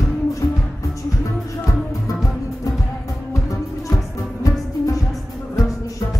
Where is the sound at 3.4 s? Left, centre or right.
Left.